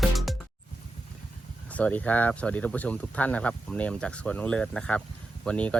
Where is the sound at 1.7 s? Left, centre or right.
Centre.